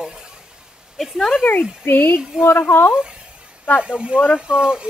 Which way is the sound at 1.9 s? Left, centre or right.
Left.